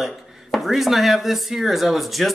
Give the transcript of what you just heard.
The reason I have this here is I was just